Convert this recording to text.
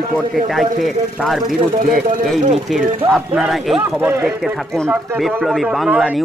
করতে চাইছে, তার বিরুদ্ধে এই মিছিল। আপনারা এই খবর দেখতে থাকুন বিপ্লবী বাংলা নিউজ।